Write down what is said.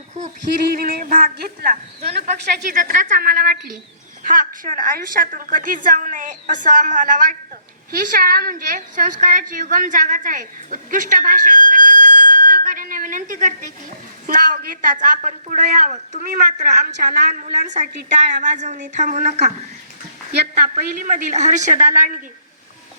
खूप हिरहिरीने भाग घेतला. जणू पक्षाची जत्राच आम्हाला वाटली. हा क्षण आयुष्यातून कधीच जाऊ नये असं आम्हाला वाटतं. ही शाळा म्हणजे संस्काराची उगम जागाच आहे. उत्कृष्ट भाषण करण्याच्या माझ्या सहकार्यांना विनंती करते की नाव घेताच आपण पुढे यावं. तुम्ही मात्र आमच्या लहान मुलांसाठी टाळ्या वाजवणे थांबू नका. इयत्ता पहिलीमधील हर्षदा लांडगे.